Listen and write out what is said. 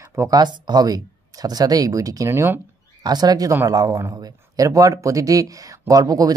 প্রকাশ হবে। সাথে সাথে এই বইটি কিনে নিও, আশা রাখছি তোমরা লাভবান হবে। এরপর প্রতিটি গল্প কবিতা।